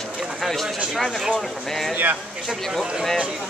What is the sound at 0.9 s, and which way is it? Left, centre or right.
Speech, centre.